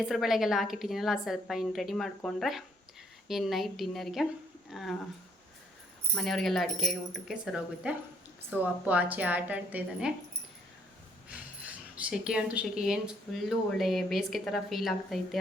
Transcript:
ಹೆಸರು ಬೇಳೆಗೆಲ್ಲ ಹಾಕಿಟ್ಟಿದ್ದೀನಲ್ಲ, ಅದು ಸ್ವಲ್ಪ ಇನ್ನು ರೆಡಿ ಮಾಡಿಕೊಂಡ್ರೆ ಇನ್ನು ನೈಟ್ ಡಿನ್ನರ್ಗೆ ಮನೆಯವ್ರಿಗೆಲ್ಲ ಅಡುಗೆ ಊಟಕ್ಕೆ ಸರೋಗುತ್ತೆ. ಸೊ ಅಪ್ಪು ಆಚೆ ಆಟ ಆಡ್ತಾ ಇದ್ದಾನೆ. ಸೆಕೆ ಅಂತೂ ಸೆಕೆ, ಏನು ಫುಲ್ಲು ಒಳ್ಳೆ ಬೇಸಿಗೆ ಥರ ಫೀಲ್ ಆಗ್ತೈತೆ.